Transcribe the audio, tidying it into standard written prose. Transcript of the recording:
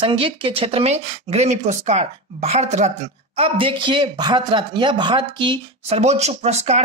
संगीत के क्षेत्र में ग्रैमी पुरस्कार। भारत रत्न, अब देखिए भारत रत्न, यह भारत की सर्वोच्च पुरस्कार।